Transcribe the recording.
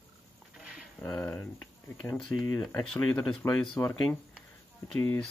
And you can see actually the display is working. It is.